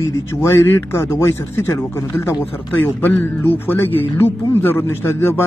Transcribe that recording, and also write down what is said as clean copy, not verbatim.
دي چې وای read کا، د وای سره څه چل وکړو. دلته به سره ته یو بل loop ولګي، loop هم ضرورت نشته. د.